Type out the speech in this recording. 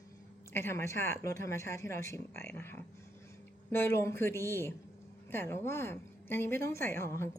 ไอธรรมชาติรสธรรมชาติที่เราชิมไปนะคะ โดยรวมคือดี แต่เราว่าอันนี้ไม่ต้องใส่อ๋อฮัง